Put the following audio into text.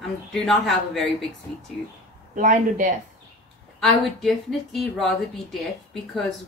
I do not have a very big sweet tooth. Blind or deaf? I would definitely rather be deaf because